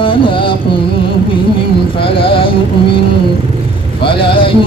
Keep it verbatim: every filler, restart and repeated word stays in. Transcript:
على قلوبهم فلا يؤمنوا فلا.